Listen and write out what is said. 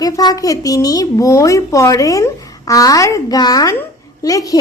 ফাঁকে তিনি বই পড়েন আর গান লেখেন।